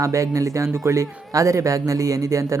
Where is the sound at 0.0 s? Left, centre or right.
Right.